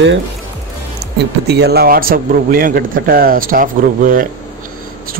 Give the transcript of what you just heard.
இப்போதைக்கு எல்லா வாட்ஸ்அப் குரூப்லேயும் கிட்டத்தட்ட ஸ்டாஃப் குரூப்பு.